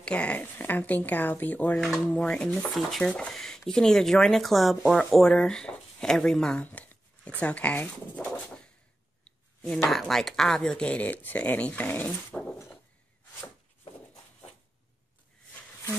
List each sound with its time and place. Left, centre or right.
0.0 s speech: centre
2.5 s speech: centre
6.6 s speech: centre
9.8 s speech: centre